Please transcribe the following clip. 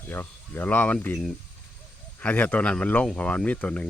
เดี๋ยวรอมันบิน หาเทียตัวนั้นมันลงเพราะมันมีตัวหนึ่ง